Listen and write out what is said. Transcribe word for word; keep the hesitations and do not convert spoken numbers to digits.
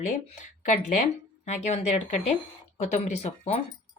ಕಡಲೆ, ಹಾಗೆ ಒಂದೆರಡು ಕಡ್ಡಿ ಕೊತ್ತಂಬರಿ ಸೊಪ್ಪು.